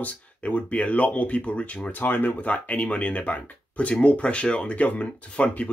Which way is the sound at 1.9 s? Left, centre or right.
Left.